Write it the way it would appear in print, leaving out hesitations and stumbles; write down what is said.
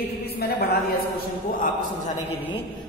8 rupees मैंने बढ़ा दिया इस क्वेश्चन को आपको समझाने के लिए।